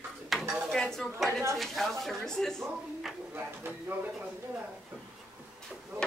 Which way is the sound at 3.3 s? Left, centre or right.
Right.